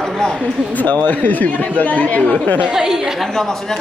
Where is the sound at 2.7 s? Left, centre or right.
Centre.